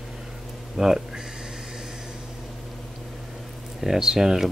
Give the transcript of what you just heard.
But yeah, that's the end of the